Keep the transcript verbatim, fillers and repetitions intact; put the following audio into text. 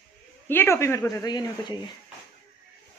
ये टोपी मेरे को दे दो, ये नहीं मेरे को चाहिए।